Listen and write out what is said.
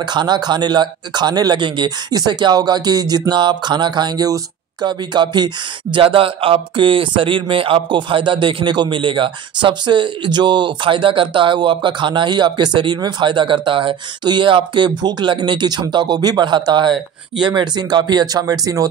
खाना खाने लगेंगे। इससे क्या होगा कि जितना आप खाना खाएंगे उसका भी काफ़ी ज़्यादा आपके शरीर में आपको फ़ायदा देखने को मिलेगा। सबसे जो फ़ायदा करता है वो आपका खाना ही आपके शरीर में फ़ायदा करता है। तो ये आपके भूख लगने की क्षमता को भी बढ़ाता है। ये मेडिसिन काफ़ी अच्छा मेडिसिन होता।